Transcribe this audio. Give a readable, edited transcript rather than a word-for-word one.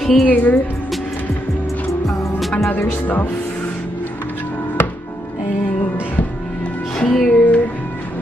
Here, another stuff. And here,